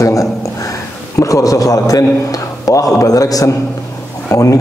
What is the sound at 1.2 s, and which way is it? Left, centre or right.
Speech, left.